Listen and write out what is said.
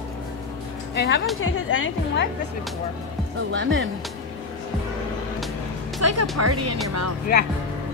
I haven't tasted anything like this before. The lemon. It's like a party in your mouth. Yeah.